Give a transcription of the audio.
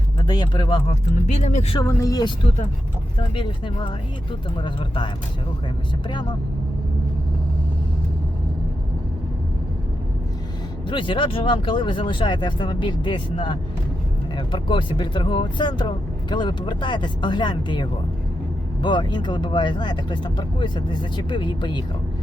Надаємо перевагу автомобілям, якщо вони є тут. Автомобілів немає. І тут ми розвертаємося, рухаємося прямо. Друзі, раджу вам, коли ви залишаєте автомобіль десь на парковці біля торгового центру, коли ви повертаєтесь, огляньте його. Бо інколи буває, знаєте, хтось там паркується, десь зачепив і поїхав.